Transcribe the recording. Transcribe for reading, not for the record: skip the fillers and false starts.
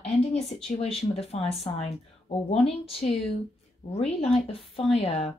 Ending a situation with a fire sign or wanting to relight the fire.